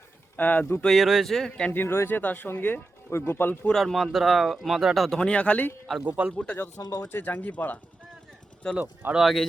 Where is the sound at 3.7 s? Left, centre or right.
Centre.